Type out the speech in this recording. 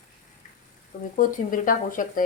तुम्ही कोथिंबीर टाकू शकता.